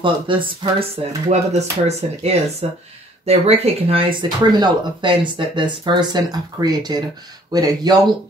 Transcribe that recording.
But this person, whoever this person is, they recognize the criminal offense that this person have created with a young